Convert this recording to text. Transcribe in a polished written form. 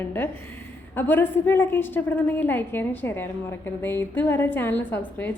അപ്പോൾ റെസിപ്പികളൊക്കെ ഇഷ്ടപ്പെടുന്നുണ്ടെങ്കിൽ ലൈക്ക് ചെയ്യാനും ഷെയർ ചെയ്യാനും മറക്കരുത്. ഇതുവരെ ചാനൽ സബ്സ്ക്രൈബ്